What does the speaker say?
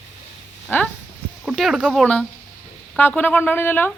കുട്ടി എവിടുക്ക പോണ്? കാക്കൂനെ കൊണ്ടുപോകണില്ലല്ലോ.